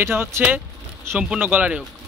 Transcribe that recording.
এটা হচ্ছে সম্পূর্ণ গলার ইয়োক।